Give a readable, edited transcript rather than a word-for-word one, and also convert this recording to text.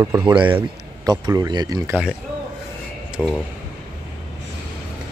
पर हो रहा है अभी, टॉप फ्लोर ये इनका है। तो।